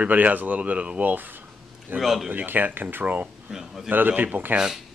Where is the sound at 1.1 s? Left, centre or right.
Right.